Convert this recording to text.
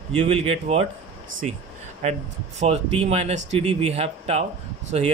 You will get what? See, and for T minus TD we have tau. So here.